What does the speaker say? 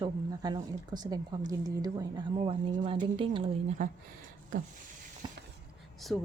ชมนะคะน้องเอสก็แสดงความยินดีด้วยนะคะ เมื่อวานนี้มาเด้งๆเลยนะคะ กับ สูตร